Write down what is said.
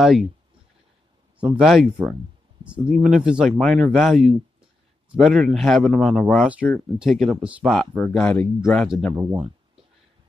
Some value for him. Even if it's like minor value, it's better than having him on the roster and taking up a spot for a guy that you drafted number one.